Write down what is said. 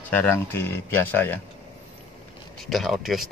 Jarang di biasa ya. Sudah audio.